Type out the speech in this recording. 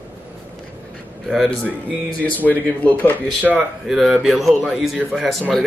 That is the easiest way to give a little puppy a shot. It'd be a whole lot easier if I had somebody to